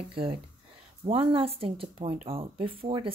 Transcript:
Good. One last thing to point out before the